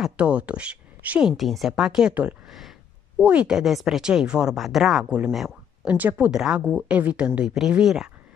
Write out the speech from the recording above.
Totuși, și întinse pachetul. Uite despre ce-i vorba, dragul meu, începu Dragu, evitându-i privirea.